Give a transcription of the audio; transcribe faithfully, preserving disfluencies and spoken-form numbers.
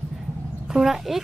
ખૂણા.